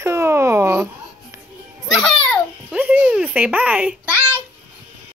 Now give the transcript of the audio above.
Cool. Say Woohoo! woohoo! Say bye. Bye.